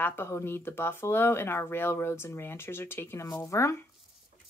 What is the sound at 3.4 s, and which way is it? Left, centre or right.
Speech, left.